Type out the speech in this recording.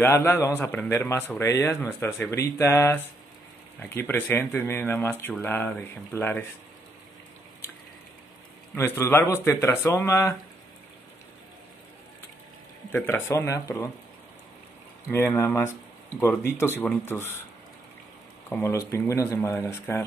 Cuidarlas, vamos a aprender más sobre ellas. Nuestras cebritas aquí presentes, miren nada más chulada de ejemplares. Nuestros barbos tetrazona, perdón. Miren nada más, gorditos y bonitos, como los pingüinos de Madagascar.